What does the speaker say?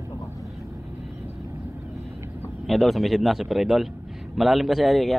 Idol, sumisid na, super idol. Malalim kasi ay, kaya.